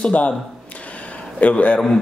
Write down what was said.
Estudado. Eu era um